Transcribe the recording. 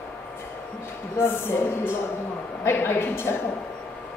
He loves Mark. I can tell.